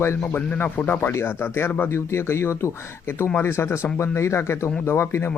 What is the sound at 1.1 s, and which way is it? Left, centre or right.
Speech, left.